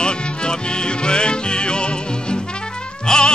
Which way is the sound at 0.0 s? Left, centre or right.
Left.